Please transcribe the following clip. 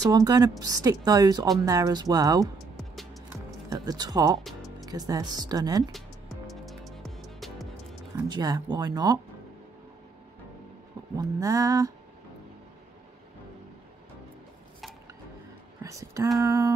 So I'm going to stick those on there as well at the top because they're stunning. And yeah, why not? Put one there. Press it down.